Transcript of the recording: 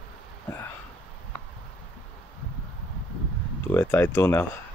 Tu je taj tunel.